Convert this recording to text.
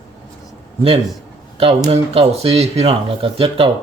เน้น 91 94 พี่น้อง แล้วก็ 79